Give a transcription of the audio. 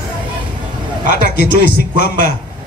Hata Kitui si kwamba.